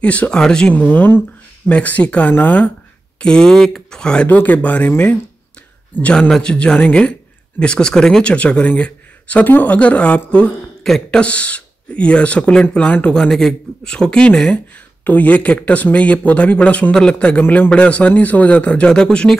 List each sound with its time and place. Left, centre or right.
0.0 s a man's voice: centre
0.8 s speech: left
3.2 s a man's voice: centre
4.3 s speech: left
6.1 s a man's voice: centre
15.0 s a man's voice: left